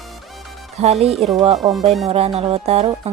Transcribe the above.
ಖಾಲಿ ಇರುವ 946.